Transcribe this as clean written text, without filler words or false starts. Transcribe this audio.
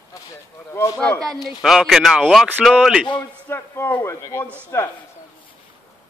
Well done. Well done, Lucy. Okay, now walk slowly. One step forward, one step.